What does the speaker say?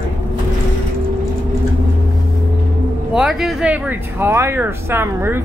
Why do they retire some routes?